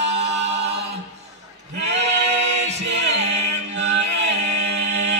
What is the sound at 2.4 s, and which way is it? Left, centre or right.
Music, right.